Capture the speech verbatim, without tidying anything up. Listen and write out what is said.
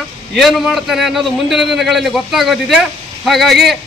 ಏನು ಮಾಡ್ತಾನೆ ಅನ್ನೋದು ಮುಂದಿನ ದಿನಗಳಲ್ಲಿ ಗೊತ್ತಾಗೋದಿದೆ. ಹಾಗಾಗಿ.